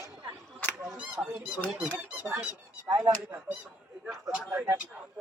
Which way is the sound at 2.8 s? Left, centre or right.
Right.